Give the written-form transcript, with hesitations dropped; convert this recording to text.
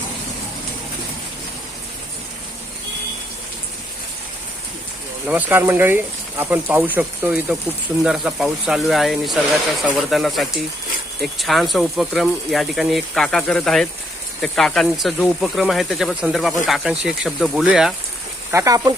नमस्कार मंडळी, आपण पाहू शकतो इथं खूप सुंदर असा पाऊस चालू आहे. निसर्गाच्या संवर्धनासाठी एक छानसा उपक्रम या ठिकाणी एक काका करत आहेत. त्या काकांचा जो उपक्रम आहे त्याच्या संदर्भात आपण काकांशी एक शब्द बोलूया. काका, आपण